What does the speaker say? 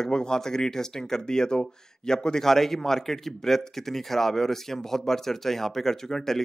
लगभग वहां तक रीटेस्टिंग कर दी है। तो ये आपको दिखा रहा है कि मार्केट की ब्रेथ कितनी खराब है और इसकी हम बहुत बार चर्चा यहाँ पे कर चुके हैं।